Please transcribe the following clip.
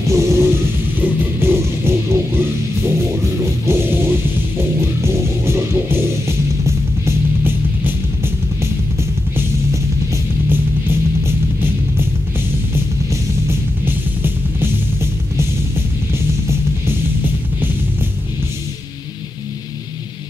(no speech)